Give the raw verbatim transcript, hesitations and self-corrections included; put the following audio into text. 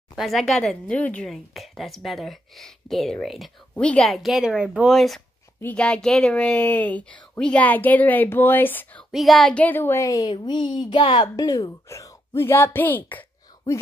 Guys, I got a new drink that's better. Gatorade. We got Gatorade, boys. We got Gatorade. We got Gatorade, boys. We got Gatorade. We got blue. We got pink. We